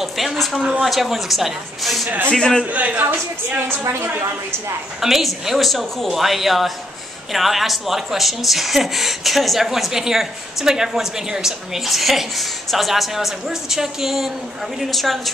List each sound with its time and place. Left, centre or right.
0.0 s speech: centre
0.6 s speech: centre
0.8 s speech: centre
2.0 s a woman's voice: right
2.3 s a man's voice: centre
2.7 s a woman's voice: right
4.2 s a woman's voice: right
5.0 s speech: centre